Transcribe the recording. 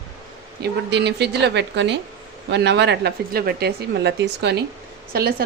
ఇప్పుడు దీన్ని ఫ్రిడ్జ్లో పెట్టుకొని 1 అవర్ అట్లా ఫ్రిడ్జ్లో పెట్టేసి మళ్ళీ తీసుకొని చల్ల.